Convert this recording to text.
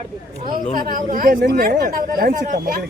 ಈಗ ನಿನ್ನೆ ಡ್ಯಾನ್ಸ್ ಇತ್ತ ಮಗಳಿಗೆ?